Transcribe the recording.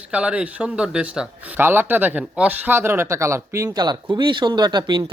কালারের এই সুন্দর ড্রেসটা, কালারটা দেখেন অসাধারণ একটা colour, pink colour, খুবই সুন্দর একটা পিঙ্ক।